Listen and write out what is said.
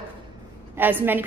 As many